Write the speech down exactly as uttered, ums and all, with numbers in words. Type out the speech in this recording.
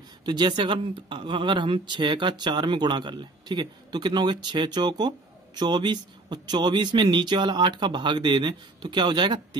तो जैसे अगर अगर हम छह का चार में गुणा कर लें, ठीक है, तो कितना हो गया छह चौको चौबीस, और चौबीस में नीचे वाला आठ का भाग दे दें तो क्या हो जाएगा।